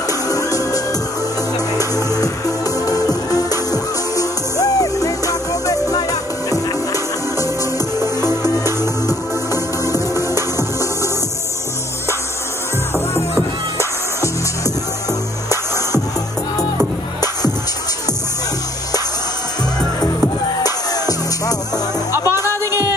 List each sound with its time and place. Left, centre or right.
0.3 s music: left
9.0 s music: left
13.7 s music: left
20.6 s music: left
22.4 s music: left